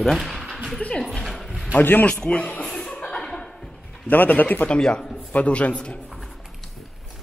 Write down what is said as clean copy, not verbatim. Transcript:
Да? Это женский. А где мужской? Давай тогда ты, потом я. Пойду в женский.